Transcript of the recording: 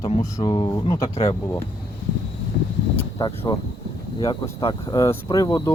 Тому що, ну, так треба було. Так що якось так. З приводу.